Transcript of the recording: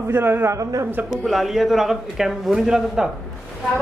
राघव ने हम सबको बुला लिया है, तो राघव कैम वो नहीं चला सकता।